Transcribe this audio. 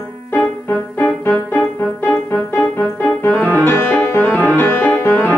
(no speech)